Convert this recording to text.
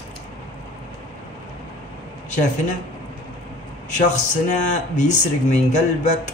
شايف هنا شخص هنا بيسرق من قلبك.